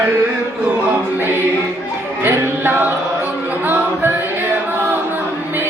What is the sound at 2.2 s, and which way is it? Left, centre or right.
Music, right.